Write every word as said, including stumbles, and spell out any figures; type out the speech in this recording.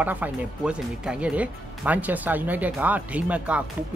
တာဖိုင်နယ်ပွဲစဉ်တွေကန်ခဲ့တယ်။ Manchester United ကဒိန်းမတ်ကကိုပ